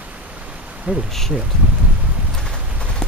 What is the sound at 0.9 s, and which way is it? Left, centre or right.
Speech, right.